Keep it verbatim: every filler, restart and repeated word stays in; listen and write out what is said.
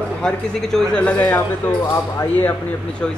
हर किसी की चॉइस अलग है यहाँ पे, तो आप आइए अपनी अपनी चॉइस।